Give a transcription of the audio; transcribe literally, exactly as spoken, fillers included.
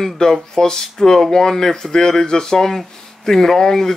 The first uh, one, if there is a something wrong with